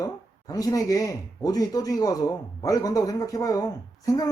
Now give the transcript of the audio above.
당신에게 어중이 떠중이가 와서 말을 건다고 생각해봐요.